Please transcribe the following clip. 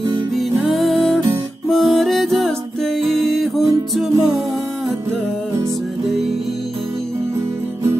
बिना मरे जस्तै हुन्छु म त सधैँ।